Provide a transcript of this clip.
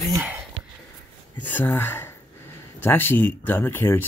It's actually, the undercarriage.